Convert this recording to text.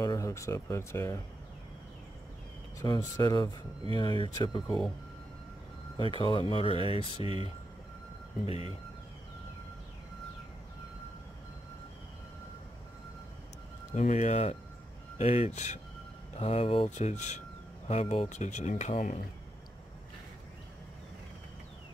Motor hooks up right there. So instead of, you know, your typical, they call it motor A, C, B. Then we got H, high voltage, high voltage, and common.